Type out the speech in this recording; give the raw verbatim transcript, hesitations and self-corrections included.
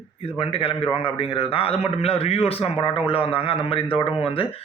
இது பண்ணிட்டு கிளம்பிடுவாங்க அப்படிங்கிறது தான். அது மட்டும் இல்லாமல் ரிவ்யூவர்ஸ்லாம் போன வட்டம் உள்ளே வந்தாங்க. அந்த மாதிரி இந்த வட்டமும் வந்து.